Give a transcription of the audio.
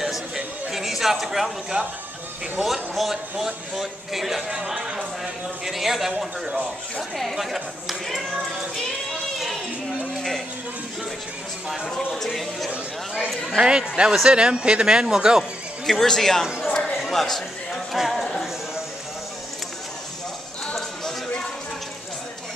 Yes, okay. Okay, knees off the ground, look up. Okay, hold it, hold it, hold it, hold it. Okay, you're done. In the air, that won't hurt at all. Okay. Come on, get up. Okay. Make sure it's fine with you once again. All right, that was it, Em. Pay the man, we'll go. Okay, where's the gloves? Come here.